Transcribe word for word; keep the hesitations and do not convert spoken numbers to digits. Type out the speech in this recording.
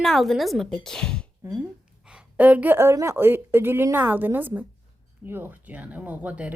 Aldınız mı peki? Hı? Örgü örme ö- ödülünü aldınız mı? Yok canım, o kadar.